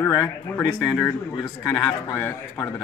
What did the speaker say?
Ray, pretty standard. You just kind of have to play it. It's part of the deck.